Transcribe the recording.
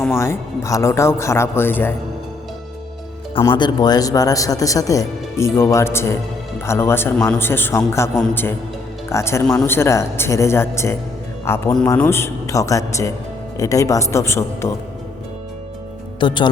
সময় ভালোটাও খারাপ হয়ে যায়। আমাদের বয়স বাড়ার সাথে সাথে ইগো বাড়ছে, ভালোবাসার মানুষের সংখ্যা কমছে, কাছের মানুষেরা ছেড়ে যাচ্ছে, আপন মানুষ ঠকাচ্ছে। এটাই বাস্তব সত্য। তো চলো।